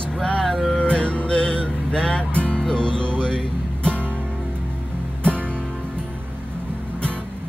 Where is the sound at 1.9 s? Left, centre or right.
Left.